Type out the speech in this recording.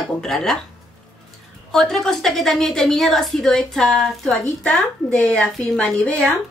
A comprarla. Otra cosita que también he terminado ha sido esta toallita de la firma Nivea.